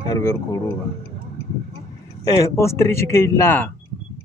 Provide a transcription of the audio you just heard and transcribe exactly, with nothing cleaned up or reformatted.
Kha ri vhe ri khou luvha. Eh, ostrich kheiḽa.